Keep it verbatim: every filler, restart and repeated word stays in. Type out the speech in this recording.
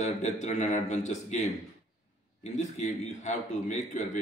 Death Run and Adventures game. In this game, you have to make your way.